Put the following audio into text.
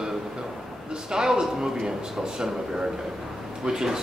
The film. The style that the movie in is called cinema verite, which is